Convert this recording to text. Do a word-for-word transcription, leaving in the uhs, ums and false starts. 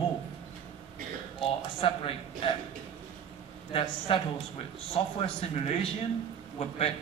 Or a separate app that settles with software simulation with.